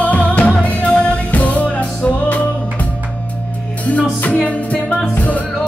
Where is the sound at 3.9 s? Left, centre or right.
Left.